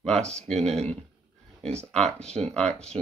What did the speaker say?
Masculine is action, action.